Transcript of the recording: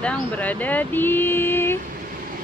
Sedang berada di